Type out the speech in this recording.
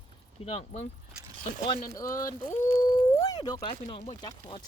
พี่น้องเบิ่งอ่อนๆเอินๆโอ้ยดอกหลายพี่น้องบ่จักหอด